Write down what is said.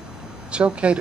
It's okay.